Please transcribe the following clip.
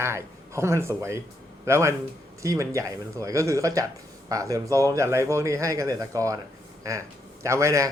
เพราะมันสวย แล้วมันที่มันใหญ่มันสวยก็คือเขาจัดป่าเสื่อมโทรมจัดอะไรพวกนี้ให้เกษตรกรอ่ะจำไว้นะ